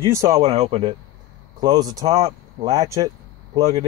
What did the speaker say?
You saw when I opened it. Close the top, latch it, plug it